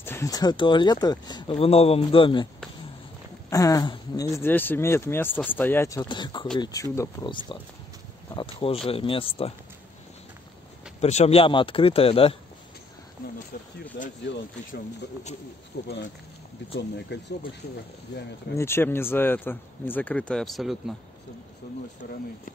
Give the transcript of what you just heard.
Туалеты в новом доме. И здесь имеет место стоять вот такое чудо просто. Отхожее место. Причем яма открытая, да? Ну, на сортир, да, сделан, причем скопано бетонное кольцо большого диаметра. Ничем не за это, не закрытое абсолютно. С одной стороны.